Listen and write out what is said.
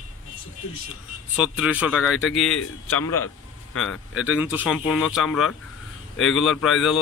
3600 টাকা। এটা কি চামড়ার? হ্যাঁ, এটা কিন্তু সম্পূর্ণ চামড়ার। এগুলোর প্রাইস হলো।